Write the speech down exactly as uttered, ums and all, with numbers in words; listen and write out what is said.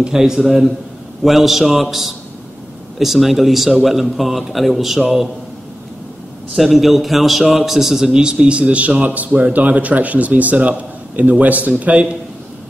K Z N, whale sharks, Isimangaliso Wetland Park, Aliwal Shoal, seven gill cow sharks. This is a new species of sharks where a dive attraction has been set up in the Western Cape.